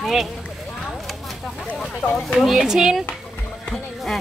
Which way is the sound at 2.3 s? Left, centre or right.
Centre.